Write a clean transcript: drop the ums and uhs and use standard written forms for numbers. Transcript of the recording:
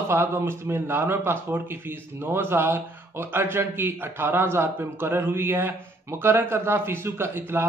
पर मुश्तमिल normal passport की फ़ीस 9,000 और अर्जेंट की 18,000 रुपये मुकर्रर हुई है। मुकर्रर करदा फ़ीसों का इतलाक।